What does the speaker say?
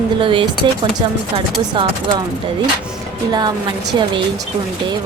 ఇందులో వేస్తే కొంచెం కడుపు సాఫ్గా ఉంటుంది. ఇలా మంచిగా వేయించుకుంటే.